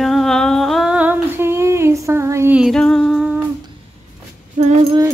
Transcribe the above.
राम हे साई राम। सब।